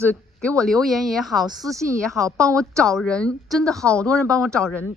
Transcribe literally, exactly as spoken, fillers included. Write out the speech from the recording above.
给我留言也好，私信也好，帮我找人，真的好多人帮我找人。